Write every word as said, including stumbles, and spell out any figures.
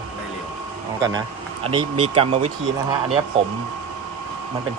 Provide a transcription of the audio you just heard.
ได้เร็ว เอาก่อนนะ อันนี้มีกรรมวิธีนะฮะ อันนี้ผมมันเป็น